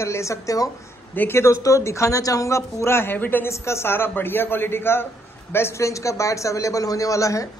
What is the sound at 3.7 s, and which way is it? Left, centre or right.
A man's voice, left.